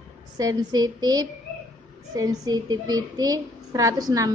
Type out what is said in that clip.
Sensitivity 116.